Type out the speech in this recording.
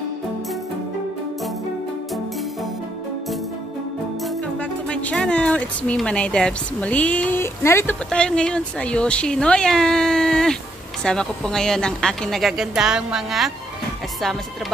Welcome back to my channel. It's me, Manay Debs. Muli, narito po tayo ngayon sa Yoshinoya. Kasama ko po ngayon ang aking nagagandang mga kasama sa trabaho.